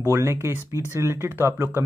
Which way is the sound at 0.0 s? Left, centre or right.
Right.